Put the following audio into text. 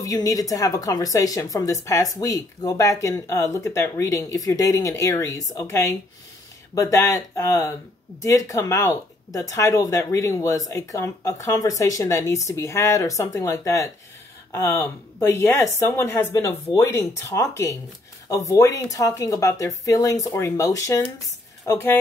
You needed to have a conversation from this past week. Go back and look at that reading if you're dating an Aries, okay? But that did come out. The title of that reading was a conversation that needs to be had or something like that. But yes, someone has been avoiding talking about their feelings or emotions, okay?